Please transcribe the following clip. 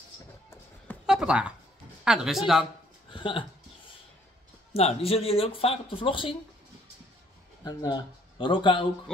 Hoppata. En daar is het dan. Nou, die zullen jullie ook vaak op de vlog zien. En Rocca ook.